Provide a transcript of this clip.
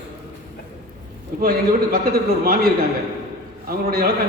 இப்போ எங்கள் வீட்டுக்கு பக்கத்து வீட்டில் ஒரு மாமி இருக்காங்க. அவங்களுடைய வழக்கம்.